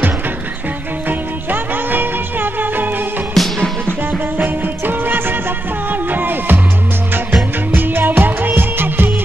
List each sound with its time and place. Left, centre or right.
1.0 s music: right
3.3 s music: centre
4.5 s music: right
7.7 s music: right